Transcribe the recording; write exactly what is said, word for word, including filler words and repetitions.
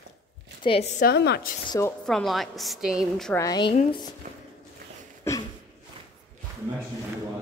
There's so much soot from like steam trains. It makes you realise.